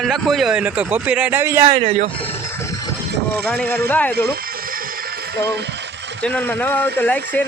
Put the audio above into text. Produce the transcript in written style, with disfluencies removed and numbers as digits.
રાખવું જોઈએ, નકર કોપીરાઇટ આવી જાય ને જો તો ઘણી વાર થાય થોડુંક. તો ચેનલમાં નવા હોય તો લાઈક, શેર.